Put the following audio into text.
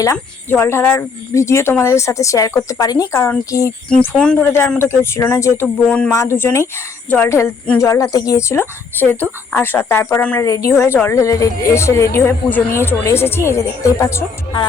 এলাম। জল ঢালার ভিডিও তোমাদের সাথে শেয়ার করতে পারিনি, কারণ কি ফোন ধরে দেওয়ার মতো কেউ ছিল না, যেহেতু বোন মা দুজনেই জল ঢালতে গিয়েছিল সেহেতু। আর তারপর আমরা রেডি হয়ে জল ঢেলে এসে রেডি হয়ে পুজো নিয়ে চলে এসেছি, এই যে দেখতেই পাচ্ছ। আর